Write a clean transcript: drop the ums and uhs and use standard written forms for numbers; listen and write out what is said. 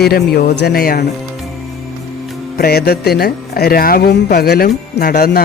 യോജനയാണ്. പ്രേതത്തിന് രാവും പകലും നടന്ന.